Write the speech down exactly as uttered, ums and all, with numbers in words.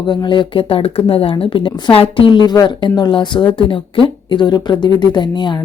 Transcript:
രോഗങ്ങളെയൊക്കെ തടുക്കുന്നതാണ്. പിന്നെ fatty liver എന്നുള്ള അസുഖത്തിനൊക്കെ ഇതൊരു പ്രതിവിധി തന്നെയാണ്.